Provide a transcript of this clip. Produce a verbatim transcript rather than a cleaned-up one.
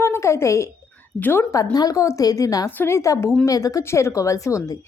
వాస్తవానికైతే June పద్నాలుగవ తేదీన సునీత భూమి మీదకు చేరుకోవాల్సి ఉంది.